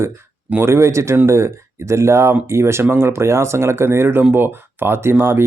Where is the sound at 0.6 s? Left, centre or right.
Right.